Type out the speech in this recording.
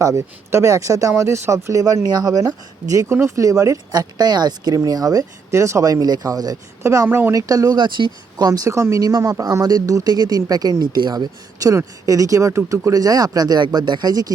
পাবে। তবে একসাথে আমাদের সব ফ্লেভার নেওয়া হবে না, যে কোনো ফ্লেভারের একটাই আইসক্রিম নেওয়া হবে, যেটা সবাই মিলে খাওয়া যায়। তবে আমরা অনেকটা লোক আছি, কমসে কম মিনিমাম আমাদের 2 থেকে 3 প্যাকেট নিতেই হবে। চলুন এদিকে এবার টুকটুক করে যাই, আপনাদের একবার দেখাই যে কী।